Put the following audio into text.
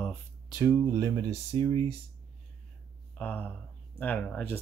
Of 2 limited series. I don't know. I just